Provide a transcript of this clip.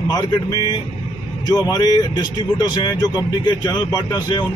market में जो हमारे डिस्ट्रीब्यूटर्स हैं, जो कंपनी के चैनल पार्टनर्स हैं,